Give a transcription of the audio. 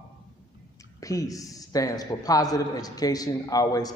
PEACE stands for Positive Education Always.